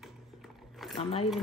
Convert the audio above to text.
I'm not even